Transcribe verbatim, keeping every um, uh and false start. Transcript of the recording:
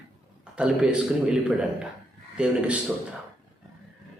తలుపు వేసుకుని వెళ్ళిపోయాడంట. దేవునికి స్తోత్రం.